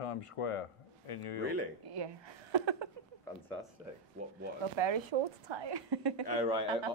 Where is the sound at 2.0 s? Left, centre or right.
Right.